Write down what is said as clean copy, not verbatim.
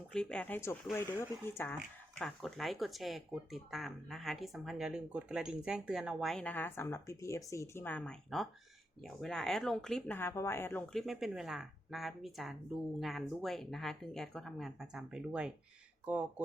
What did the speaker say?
คลิปแอดให้จบด้วยเด้อพี่ๆจ๋าฝากกดไลค์กดแชร์กดติดตามนะคะ ที่สำคัญอย่าลืมกดกระดิ่งแจ้งเตือนเอาไว้นะคะสำหรับพี่ๆ FC ที่มาใหม่เนาะเดี๋ยวเวลาแอดลงคลิปนะคะ เพราะว่าแอดลงคลิปไม่เป็นเวลานะคะพี่ๆจ๋าดูงานด้วยนะคะถึงแอดก็ทำงานประจำไปด้วย ก็กด